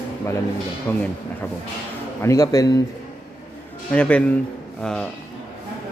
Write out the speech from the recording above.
บารมีหลวงพ่อเงินนะครับผม อันนี้ก็เป็น มันจะเป็น